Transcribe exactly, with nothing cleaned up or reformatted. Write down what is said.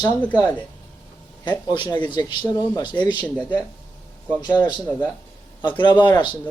İnsanlık hali. Hep hoşuna gidecek işler olmaz. Ev içinde de, komşu arasında da, akraba arasında.